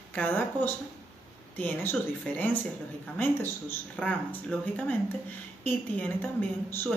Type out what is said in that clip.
Cada cosa tiene sus diferencias, lógicamente, sus ramas, lógicamente, y tiene también su